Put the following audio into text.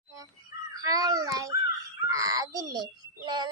Hi guys, അതില്ലേ?